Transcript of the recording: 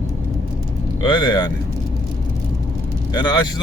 Öyle yani. Yani aşı.